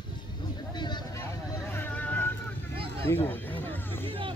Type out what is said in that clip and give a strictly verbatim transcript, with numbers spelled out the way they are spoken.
Digo.